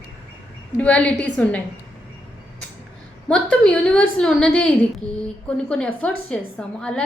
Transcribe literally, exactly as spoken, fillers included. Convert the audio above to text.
Dualities ఉన్నాయి. మొత్తం యూనివర్స్లో ఉన్నదే ఇది. కొన్ని కొన్ని ఎఫర్ట్స్ చేస్తాము. అలా.